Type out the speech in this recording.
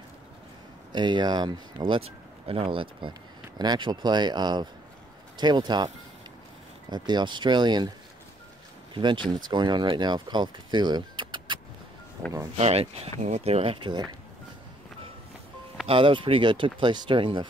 A not a let's play, an actual play of tabletop at the Australian convention that's going on right now of Call of Cthulhu. Hold on. All right, I don't know what they were after there. That was pretty good. It took place during the